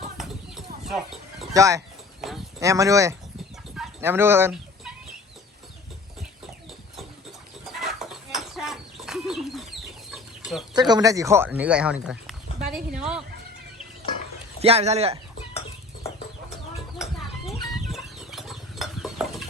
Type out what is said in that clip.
จอย แนมมาด้วย แนมมาด้วยเอิ้น จักคือมันได้สิเคาะนี่เอื้อยเฮานี่ก็ สบายดีพี่น้อง พี่อ้ายไปซะเลย